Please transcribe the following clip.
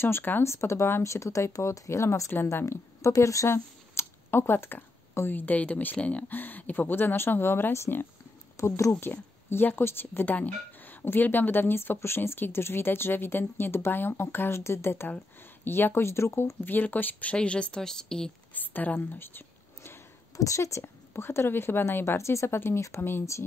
Książka spodobała mi się tutaj pod wieloma względami. Po pierwsze, okładka. O idei do myślenia i pobudza naszą wyobraźnię. Po drugie, jakość wydania. Uwielbiam wydawnictwo Pruszyńskich, gdyż widać, że ewidentnie dbają o każdy detal. Jakość druku, wielkość, przejrzystość i staranność. Po trzecie, bohaterowie chyba najbardziej zapadli mi w pamięci.